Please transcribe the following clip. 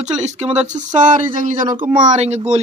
चलो इसके मदद से सारे जंगली जानवर को मारेंगे गोली।